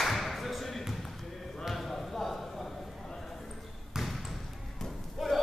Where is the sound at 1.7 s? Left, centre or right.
Centre.